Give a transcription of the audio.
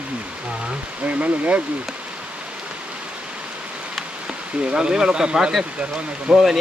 Ajá. El hermano de Edwin. Sí, llegando iba, lo que pasa es que como venía.